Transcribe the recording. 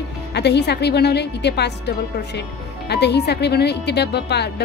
आता ही साखळी बनवले, इथे 5 डबल क्रोशेट. आता ही साखळी बनवली, इथे.